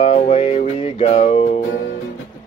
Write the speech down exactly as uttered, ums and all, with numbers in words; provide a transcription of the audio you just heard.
Away we go.